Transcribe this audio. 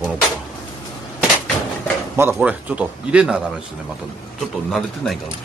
この子は。まだこれちょっと入れなダメですね。またちょっと慣れてないから。